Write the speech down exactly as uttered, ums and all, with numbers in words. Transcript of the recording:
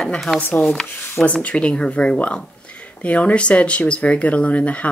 In the household wasn't treating her very well. The owner said she was very good alone in the house.